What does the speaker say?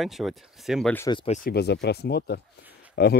Всем большое спасибо за просмотр.